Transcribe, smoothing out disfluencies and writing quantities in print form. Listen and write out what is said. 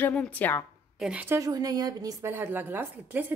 ممتعة. كنحتاجو هنايا بالنسبة لهاد la glace 3.